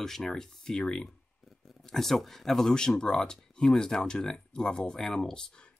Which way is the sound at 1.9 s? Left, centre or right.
Centre.